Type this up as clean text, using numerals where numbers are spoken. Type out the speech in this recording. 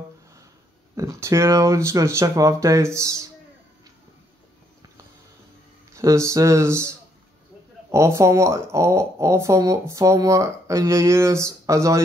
And Tuna, we're just going to check for updates. This is all former in your units as all.